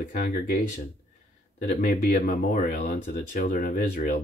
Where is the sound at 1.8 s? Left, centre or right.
Left.